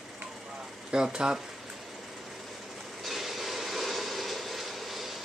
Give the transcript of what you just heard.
They're up top.